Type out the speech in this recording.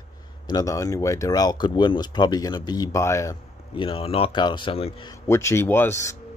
You know, the only way Dirrel could win was probably going to be by a, you know, a knockout or something, which he was.